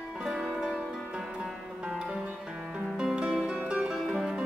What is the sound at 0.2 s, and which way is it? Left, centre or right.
Music, centre.